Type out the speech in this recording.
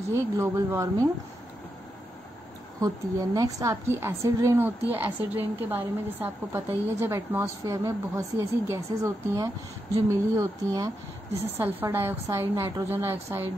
ये global warming होती है। नेक्स्ट आपकी एसिड रेन होती है। एसिड रेन के बारे में जैसे आपको पता ही है, जब एटमॉस्फेयर में बहुत सी ऐसी गैसेस होती हैं जो मिली होती हैं, जैसे sulphur dioxide, nitrogen dioxide,